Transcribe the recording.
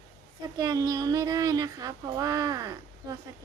สแกนนิ้วไม่ได้นะคะ เพราะว่าตัวสแก